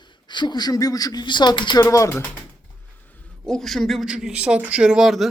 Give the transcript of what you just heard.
Şu kuşun 1,5-2 saat uçarı vardı. O kuşun 1,5-2 saat uçarı vardı.